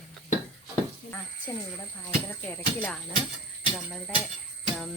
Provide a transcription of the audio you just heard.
അച്ഛൻ ഇവിടെ ഭയങ്കര തിരക്കിലാണ്. നമ്മളുടെ.